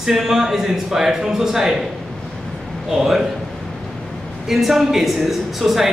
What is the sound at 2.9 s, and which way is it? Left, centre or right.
Speech, centre.